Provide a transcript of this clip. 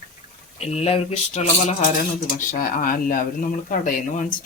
എല്ലാവർക്കും ഇഷ്ടമുള്ള പലഹാരമാണ് ഇത്. പക്ഷെ എല്ലാവരും നമ്മൾ കടയിൽ നിന്ന് വാങ്ങിച്ചിട്ട്.